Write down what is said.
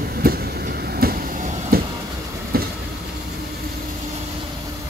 (no speech)